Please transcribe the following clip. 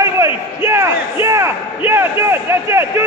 Sideways. Yeah, do it. That's it. Do